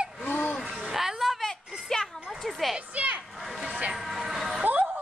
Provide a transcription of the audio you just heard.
I love it. Christian, how much is it? Christian. Christian. Oh!